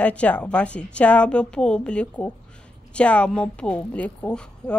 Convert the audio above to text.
Tchau, tchau. Vai assim, tchau, meu público. Tchau, meu público. Eu